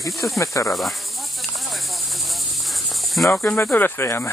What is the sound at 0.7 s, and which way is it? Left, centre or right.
Speech, centre.